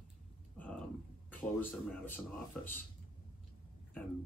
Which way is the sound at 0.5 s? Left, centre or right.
Centre.